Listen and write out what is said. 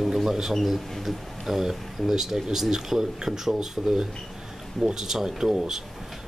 You'll notice on this deck is these controls for the watertight doors.